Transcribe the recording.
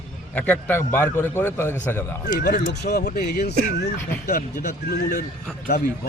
এক একটা বার করে করে তাদেরকে সাজা দেওয়া হবে। এবারে লোকসভা ভোটে এজেন্সি মূল ফ্যাক্টর, যেটা তৃণমূলের দাবি।